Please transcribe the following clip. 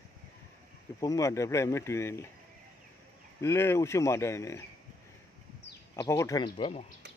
ယဖိမုၣ်အဒၢးဖျၢၣ်အံၤမ့ၢ်တုၤန့ၣ် လၢအူဆံၣ်မးဒၢးန့ၣ် အဖီခိၣ်ထၢန့ၣ်ဘၢမး.